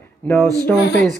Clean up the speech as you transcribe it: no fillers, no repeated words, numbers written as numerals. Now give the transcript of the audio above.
No, Stoneface.